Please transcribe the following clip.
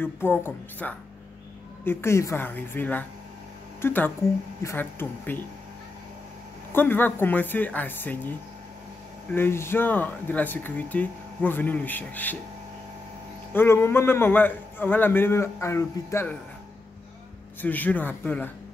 L'aéroport comme ça. Et quand il va arriver là, tout à coup, il va tomber. Comme il va commencer à saigner, les gens de la sécurité vont venir le chercher. Et le moment même, on va l'amener même à l'hôpital. Ce jeune rappeur-là.